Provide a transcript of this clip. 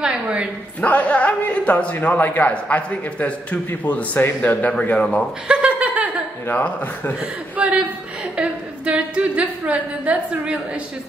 My words. No, I mean, it does, you know, like guys, I think if there's two people the same, they'll never get along. You know? But if they're too different, then that's a real issue.